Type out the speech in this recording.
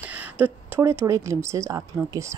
तो थोड़े थोड़े ग्लिम्पसेस आप लोगों के।